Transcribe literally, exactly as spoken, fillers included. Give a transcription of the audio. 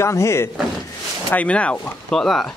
Gun here, aiming out like that.